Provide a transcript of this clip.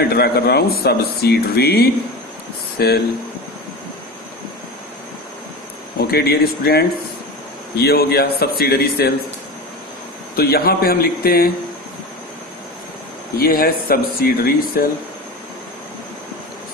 Draw कर रहा हूं subsidiary cell. Okay dear students, ये हो गया सब्सिडरी सेल। तो यहां पे हम लिखते हैं ये है सब्सिडरी सेल।